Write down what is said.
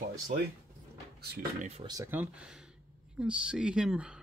Closely, excuse me for a second, you can see him